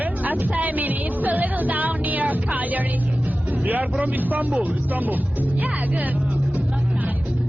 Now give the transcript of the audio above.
Assemini, it's a little down near Cagliari. We are from Istanbul. Istanbul. Yeah, good. Long time.